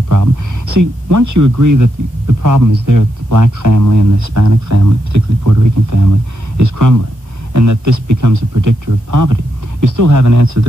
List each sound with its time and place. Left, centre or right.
0.1 s speech: right